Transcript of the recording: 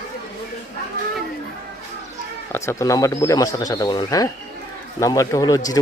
আচ্ছা, তো নাম্বারটা বলি, আমার সাথে সাথে বলুন। হ্যাঁ, নাম্বারটা হলো 0।